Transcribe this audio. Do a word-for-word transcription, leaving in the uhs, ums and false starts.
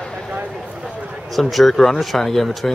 Some jerk runners trying to get in between.